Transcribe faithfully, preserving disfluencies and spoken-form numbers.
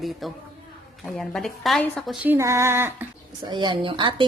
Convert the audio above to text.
Dito. Ayan, balik tayo sa kusina. So, ayan, yung ating